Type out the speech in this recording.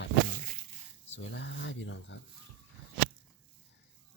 พี่น้อง สวยหลายพี่น้องครับ